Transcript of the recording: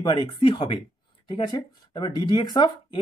পাওয়ার এক্সই হবে, ঠিক আছে? তারপর ddx of.